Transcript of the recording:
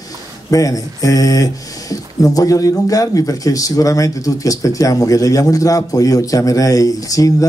Bene, non voglio dilungarmi perché sicuramente tutti aspettiamo che leviamo il drappo. Io chiamerei il sindaco.